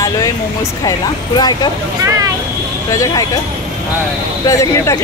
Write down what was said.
आलोय मोमोज खायला. तुला हाय कर. प्रजक, हाय कर. प्रजकने.